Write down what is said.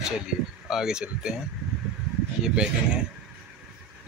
चलिए आगे चलते हैं। ये पैकिंग है।